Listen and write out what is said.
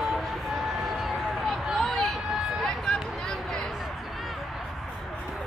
Chloe, back up that way.